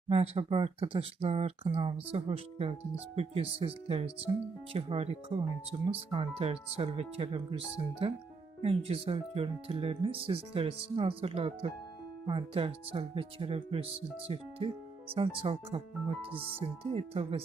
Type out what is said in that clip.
Merhaba arkadaşlar, kanalımıza hoş geldiniz. Bugün sizler için iki harika oyuncumuz Hande Erçel ve Kerem Bürsin'den en güzel görüntülerini sizler için hazırladık. Hande Erçel ve Kerem Bürsin çifti Sen Çal Kapımı dizisinde Eda ve